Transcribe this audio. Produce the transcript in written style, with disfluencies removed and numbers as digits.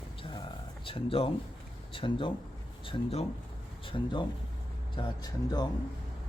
자, 천종, 천종, 천종, 천종. 자, 천종.